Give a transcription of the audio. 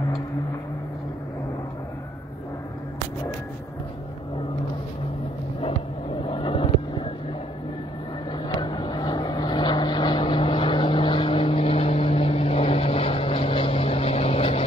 (no speech)